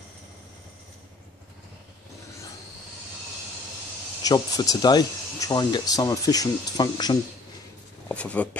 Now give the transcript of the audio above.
Job for today, try and get some efficient function off of a